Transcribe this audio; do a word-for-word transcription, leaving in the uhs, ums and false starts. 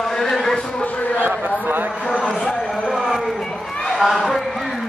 Rapid flag.